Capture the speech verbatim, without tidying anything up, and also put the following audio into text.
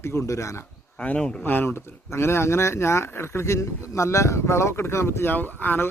കൊണ്ടുവരും ആന. ആന കൊണ്ട് ആന കൊണ്ടുതരും. അങ്ങനെ അങ്ങനെ ഞാൻ ഇടയ്ക്കിടയ്ക്ക് നല്ല വിളവൊക്കെ എടുക്കുന്ന സമയത്ത് ഞാൻ ആന.